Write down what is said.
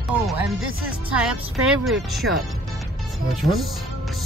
Oh, and this is Tayab's favorite shop. Which one?